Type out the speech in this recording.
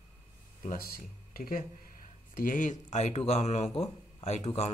plus c, ठीक है। तो यही I2 का हम लोगों को।